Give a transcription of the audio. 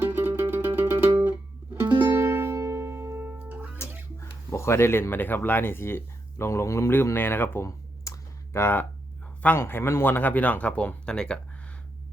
บ่ค่อยได้เล่นมาเลยครับลายนี่ที่หลงๆลืมๆแน่นะครับผม ก็ ฟังให้มันม่วนนะครับพี่น้องครับผมจังไดก็